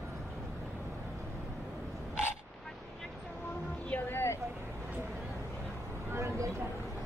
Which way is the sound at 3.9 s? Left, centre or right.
Left.